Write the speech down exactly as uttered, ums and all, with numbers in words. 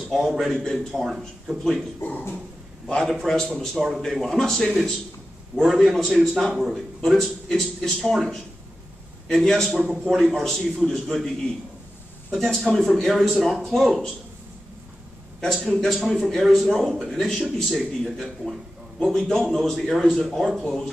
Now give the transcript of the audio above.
Already been tarnished completely by the press from the start of day one. I'm not saying it's worthy, I'm not saying it's not worthy, but it's, it's, it's tarnished. And yes, we're purporting our seafood is good to eat, but that's coming from areas that aren't closed. That's, com- that's coming from areas that are open, and they should be safe to eat at that point. What we don't know is the areas that are closed.